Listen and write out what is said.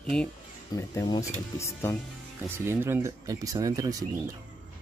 Y metemos el pistón, el cilindro, el pistón dentro del cilindro.